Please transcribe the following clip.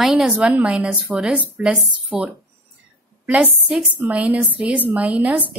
Minus 1 minus 4 is plus 4. Plus 6 minus 3 is minus.